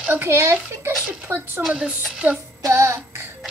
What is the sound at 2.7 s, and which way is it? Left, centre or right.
Music, right.